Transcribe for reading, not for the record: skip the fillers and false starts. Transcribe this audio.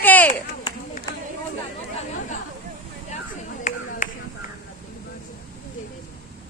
Okay.